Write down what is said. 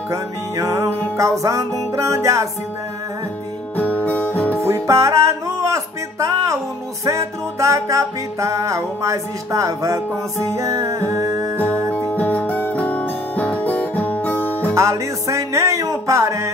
Caminhão, causando um grande acidente. Fui parar no hospital, no centro da capital, mas estava consciente. Ali sem nenhum parente.